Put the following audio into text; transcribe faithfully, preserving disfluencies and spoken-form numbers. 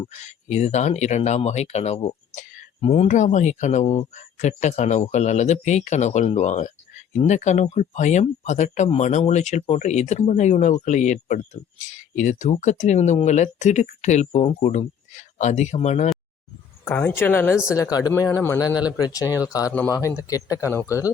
இதுதான் இரண்டாம் வகை கனவு. மூன்றாம் வகை கனவு கெட்ட கனவுகள் அல்லது பேய் கனவுகள்ன்னுவாங்க. இந்த கனவுகள் பயம், பதட்டம், மன உளைச்சல் போன்ற எதிர்மறை உணர்வுகளை ஏற்படுத்தும். இது தூக்கத்திலிருந்து உங்களை திடுக்கிட்டு எழுப்பவும் கூடும். அதிக மன காய்ச்சல் அல்லது சில கடுமையான மனநல பிரச்சனைகள் காரணமாக இந்த கெட்ட கனவுகள்.